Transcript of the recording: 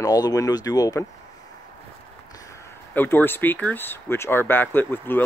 And all the windows do open. Outdoor speakers, which are backlit with blue